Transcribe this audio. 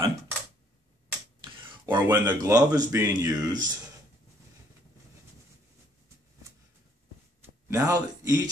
Or when the glove is being used, now each